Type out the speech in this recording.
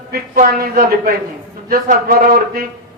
पीक पाणी झाली पाहिजे. तुमच्या सातबारावरती.